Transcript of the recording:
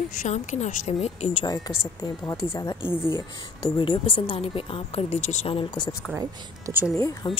शाम के नाश्ते में इंजॉय कर सकते हैं। बहुत ही ज़्यादा इजी है। तो वीडियो पसंद आने पे आप कर दीजिए चैनल को सब्सक्राइब। तो चलिए हम।